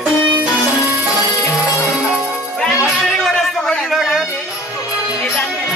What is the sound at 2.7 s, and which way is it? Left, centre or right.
Music, centre.